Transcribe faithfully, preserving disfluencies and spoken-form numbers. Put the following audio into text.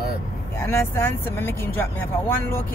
You understand? So I make him drop me off at one location.